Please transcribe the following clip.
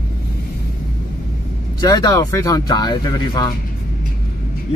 街道非常窄，这个地方。